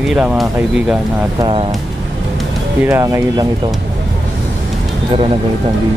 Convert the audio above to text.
Manila, mga kaibigan, at tila ngayon lang ito nagkaroon ng ganitong.